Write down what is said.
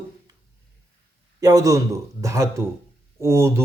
ಯಾವುದೋ ಒಂದು ಧಾತು, ಓದು.